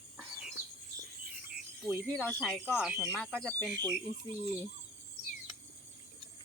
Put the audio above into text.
ปุ๋ยที่เราใช้ก็ส่วนมากก็จะเป็นปุ๋ยอินทรีย์